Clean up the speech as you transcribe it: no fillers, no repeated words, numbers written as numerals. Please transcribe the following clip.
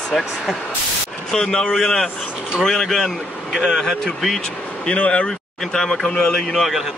Sex. So now we're gonna go and head to beach. You know, every time I come to LA, you know I gotta hit.